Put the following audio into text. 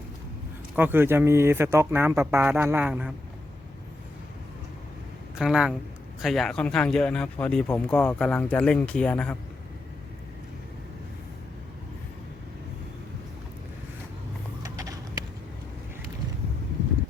ก็คือจะมีสต็อกน้ำประปาด้านล่างนะครับ ข้างล่างขยะค่อนข้างเยอะนะครับ พอดีผมก็กำลังจะเร่งเคลียร์นะครับ